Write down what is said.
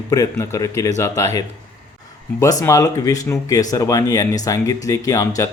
प्रयत्न केले जात आहेत. बस मालक विष्णू केसरवानी यांनी सांगितले की आमच्या.